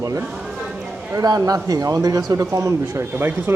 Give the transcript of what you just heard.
বলেন, এটা নাথিং, আমাদের কাছে ওটা কমন বিষয় একটা। ভাই কিছু।